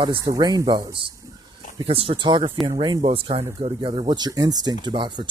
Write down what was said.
Is the rainbows, because photography and rainbows kind of go together. What's your instinct about photography?